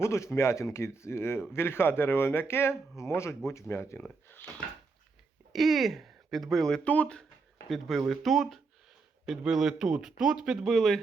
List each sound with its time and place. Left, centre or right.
0.0 s speech: left
4.3 s a sound: left
5.5 s speech: centre
6.8 s speech: left
7.7 s speech: centre
10.6 s speech: centre